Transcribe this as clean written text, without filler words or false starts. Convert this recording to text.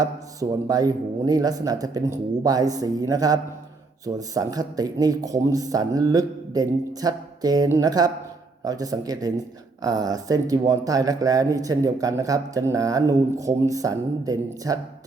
ส่วนใบหูนี่ลักษณะจะเป็นหูบายสีนะครับ ส่วนสังคตินี่คมสันลึกเด่นชัดเจนนะครับ เราจะสังเกตเห็น เส้นจีวรใต้รักแร้นี่เช่นเดียวกันนะครับ จะหนานูนคมสันเด่นชัด